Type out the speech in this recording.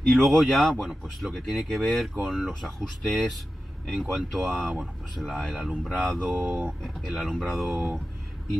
Y luego ya, bueno, pues lo que tiene que ver con los ajustes en cuanto a, bueno, pues el alumbrado.